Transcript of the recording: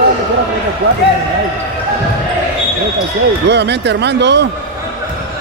Nuevamente Armando.